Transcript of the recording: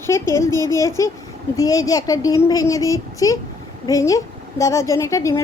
সে তেল দিয়ে দিয়েছি, দিয়ে যে একটা ডিম ভেঙে দিচ্ছি, ভেঙে দাদার জন্য একটা ডিমের।